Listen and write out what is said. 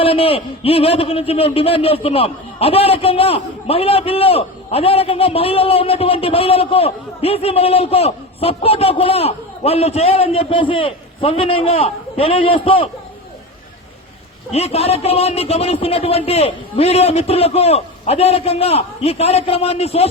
చేయాలని ఈ వేదిక నుంచి మేము డిమాండ్ చేస్తున్నాం. అదే రకంగా మహిళా బిల్లు, అదే రకంగా మహిళల్లో ఉన్నటువంటి మహిళలకు, బీసీ మహిళలకు సబ్కోటా కూడా వాళ్ళు చేయాలని చెప్పేసి సవినయంగా తెలియజేస్తూ, ఈ కార్యక్రమాన్ని గమనిస్తున్నటువంటి మీడియా మిత్రులకు, అదే రకంగా ఈ కార్యక్రమాన్ని